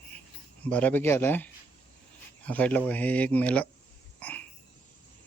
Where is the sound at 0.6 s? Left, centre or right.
Centre.